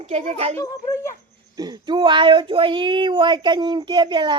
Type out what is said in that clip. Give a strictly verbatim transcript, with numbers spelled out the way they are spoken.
કે છે ખાલી. તું આયો છો ઈ હોય કઈ એમ કે પેલા.